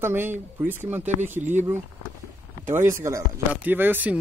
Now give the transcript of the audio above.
Também, por isso que manteve equilíbrio. Então é isso, galera. Já ativa aí o sininho.